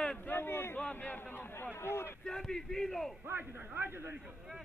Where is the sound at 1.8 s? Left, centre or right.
Left.